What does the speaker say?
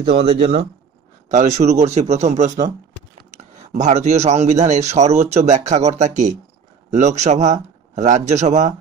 তোমাদের জন্য। তাহলে শুরু করছি প্রথম প্রশ্ন। ভারতীয় সংবিধানের সর্বোচ্চ ব্যাখ্যাকর্তা কে? লোকসভা, রাজ্যসভা,